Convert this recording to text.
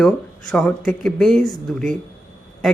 শহর থেকে বেশ দূরে।